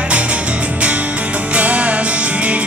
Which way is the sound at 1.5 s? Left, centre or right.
Right.